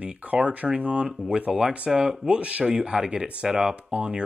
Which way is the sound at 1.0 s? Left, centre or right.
Centre.